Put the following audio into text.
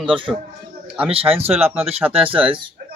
দর্শক, আমি শাহিন সোহেল আপনাদের সাথে আছি আজ।